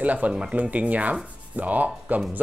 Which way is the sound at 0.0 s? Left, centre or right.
Right.